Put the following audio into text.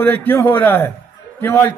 क्यों हो रहा है, क्यों आज?